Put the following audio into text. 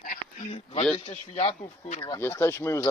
20 świniaków, kurwa. Jesteśmy już za